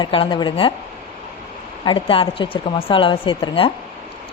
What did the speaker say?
கலந்து விடுங்க. அடுத்து அரைச்சி வச்சுருக்க மசாலாவை சேர்த்துருங்க.